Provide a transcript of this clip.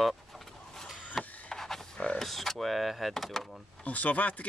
Got quite a square head to them on. Oh, so I've had to